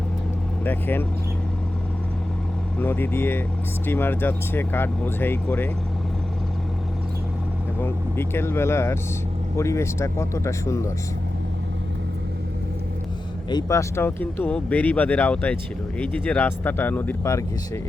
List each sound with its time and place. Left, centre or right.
0.6 s speech: centre
2.7 s speech: centre
7.8 s speech: centre
13.5 s speech: centre